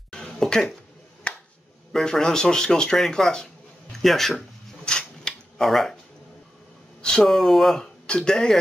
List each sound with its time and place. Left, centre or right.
0.5 s speech: centre
1.3 s finger snapping: left
1.9 s speech: centre
4.8 s a sound: centre
5.6 s speech: centre
7.0 s speech: centre
7.8 s speech: centre